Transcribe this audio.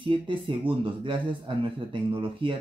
7 segundos gracias a nuestra tecnología.